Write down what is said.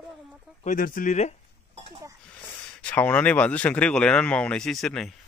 কই ধরছিলি রে? सावनानै बानलु संख्रि गलायनानै मावनायसै इसोर नै।